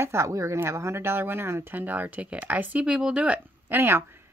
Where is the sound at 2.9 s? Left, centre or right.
Centre.